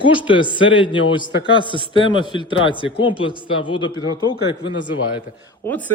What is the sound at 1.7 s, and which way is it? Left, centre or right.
Speech, left.